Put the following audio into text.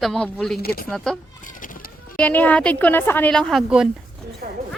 Ito mga bulinggits na to. Yan, ihatid ko na sa kanilang hagon.